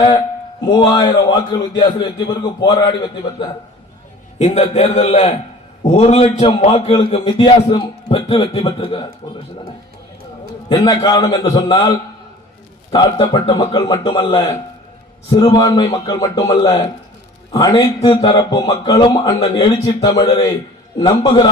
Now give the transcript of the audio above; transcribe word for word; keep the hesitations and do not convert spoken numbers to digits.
மூவாயிரம் வாக்குகள் வித்தியாசத்தில் வெற்றி பெற்று போராடி வெற்றி பெற்றார். இந்த தேர்தலில் ஒரு லட்சம் வாக்குகளுக்கு வித்தியாசம் பெற்று வெற்றி பெற்றிருக்கிறார். ஒரு லட்சம் தானே? என்ன காரணம் என்று சொன்னால், தாழ்த்தப்பட்ட மக்கள் மட்டுமல்ல, சிறுபான்மை மக்கள் மட்டுமல்ல, அனைத்து தரப்பு மக்களும் அண்ணன் எழுச்சி தமிழரை நம்புகிறார்.